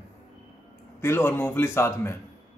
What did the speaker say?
तिल और मूंगफली साथ में।